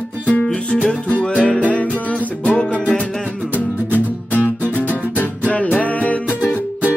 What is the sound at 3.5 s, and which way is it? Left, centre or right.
Music, left.